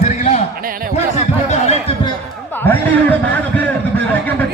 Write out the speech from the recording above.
சரிங்களா? சீட்டு போட்டு அனைத்து வண்டியூர் நாக்கு.